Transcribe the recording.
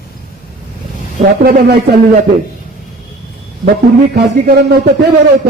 रात्रभर लाईट चालली जाते. मग पूर्वी खासगीकरण नव्हतं ते बरं होतं.